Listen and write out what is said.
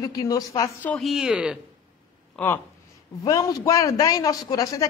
Que nos faz sorrir. Ó, vamos guardar em nossos corações.